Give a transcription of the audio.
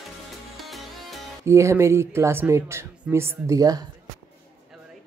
ये है मेरी क्लासमेट मिस दिया।